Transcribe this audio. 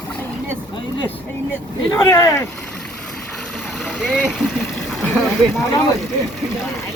Ilis, ilis, ilis. Ini deh.